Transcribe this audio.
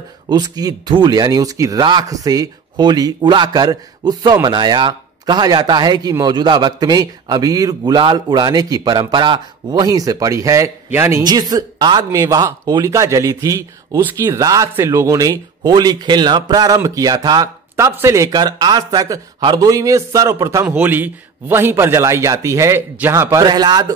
उसकी धूल यानी उसकी राख से होली उड़ाकर उत्सव मनाया। कहा जाता है कि मौजूदा वक्त में अबीर गुलाल उड़ाने की परंपरा वहीं से पड़ी है, यानी जिस आग में वह होलिका जली थी उसकी राख से लोगों ने होली खेलना प्रारंभ किया था। तब से लेकर आज तक हरदोई में सर्वप्रथम होली वहीं पर जलाई जाती है जहां पर प्रहलाद।